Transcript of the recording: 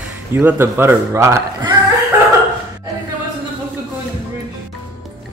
You let the butter rot. I didn't know it wasn't supposed to go in the fridge.